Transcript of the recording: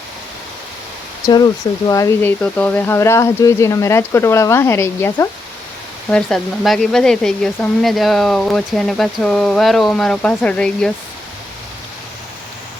જરૂર છે, જો આવી જાય તો. હવે રાહ જોઈ જોઈને અમે રાજકોટવાળા વાહે રહી ગયા છો વરસાદમાં, બાકી બધે થઈ ગયો છે, અમને જ છે અને પાછો વારો અમારો પાછળ રહી ગયો છે.